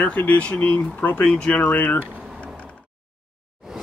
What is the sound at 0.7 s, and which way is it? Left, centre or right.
Speech, left.